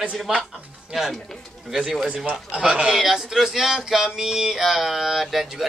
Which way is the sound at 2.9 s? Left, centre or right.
Centre.